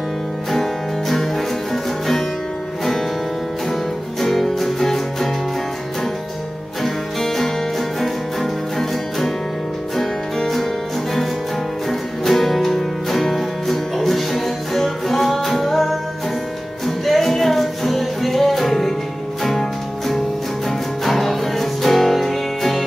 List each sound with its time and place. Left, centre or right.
0.5 s music: centre
4.2 s music: centre
6.8 s music: centre
11.9 s music: centre